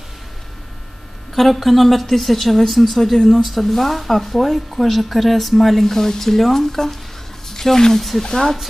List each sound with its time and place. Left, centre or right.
1.5 s speech: centre